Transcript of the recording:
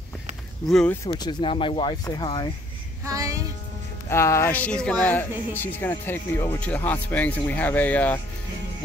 Ruth, which is now my wife, say hi. Hi. She's gonna take me over to the hot springs, and we have a.